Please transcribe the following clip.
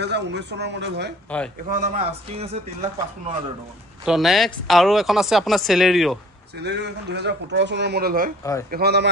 2019 চনৰ মডেল হয়। এইখনত আমাৰ আস্কিং আছে 3,55,000 টকা। তো নেক্সট আৰু এখন আছে আপোনাৰ চেলেৰিঅ'। চেলেৰিঅ' এখন 2017 চনৰ মডেল হয়। এইখনত আমাৰ।